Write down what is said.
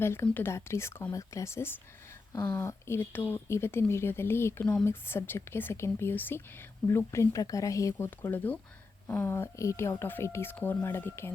Welcome to Dhathri's Commerce Classes. ಇವತ್ತಿನ ವಿಡಿಯೋದಲ್ಲಿ economics ಸಬ್ಜೆಕ್ಟ್ಗೆ second PUC blue print ಪ್ರಕಾರ ಹೇಗೆ ಓದ್ಕೊಳ್ಳೋದು 80 out of 80 score ಮಾಡೋದಕ್ಕೆ.